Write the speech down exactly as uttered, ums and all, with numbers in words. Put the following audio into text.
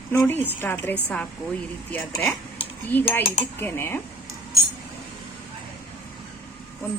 ನೋಡಿ, ಇಷ್ಟಾದರೆ ಸಾಕು ಈ ರೀತಿ ಆದರೆ. ಈಗ ಇದಕ್ಕೇನೆ ಒಂದು.